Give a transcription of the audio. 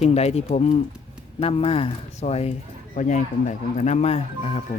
สิ่งใดที่ผม นำมาซอยพ่อใหญ่ผมได้ผมก็นำมานะครับผม